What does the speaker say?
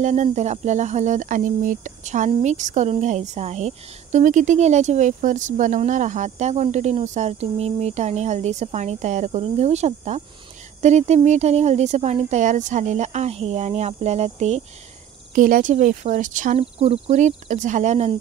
नंतर आपल्याला हळद आणि मीठ छान मिक्स करून घ्यायचं आहे. तुम्ही किती केल्याचे वेफर्स बनवणार आहात त्या क्वांटिटीनुसार तुम्ही मीठ आणि हळदीचं पाणी तयार करून घेऊ शकता. तर इथे मीठ आणि हळदीचं पाणी तयार झालेलं आहे आणि आपल्याला ते केल्याचे वेफर्स छान कुरकुरीत झाल्यानंतर.